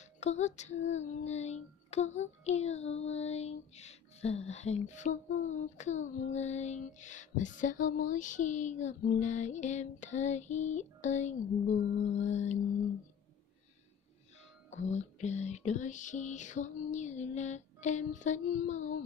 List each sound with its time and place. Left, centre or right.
0.0 s music: left
14.7 s music: left